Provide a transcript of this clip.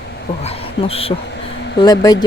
Ой, ну що, лебедя.